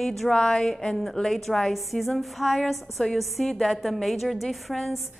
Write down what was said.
Dry and late dry season fires. So you see that the major difference